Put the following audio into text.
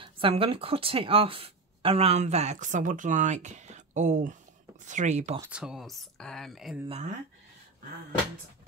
So I'm going to cut it off around there because I would like all three bottles in there. And